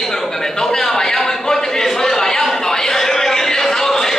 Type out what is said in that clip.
Pero que me toquen a Bayamo y Coche, que yo soy de Bayamo, caballero.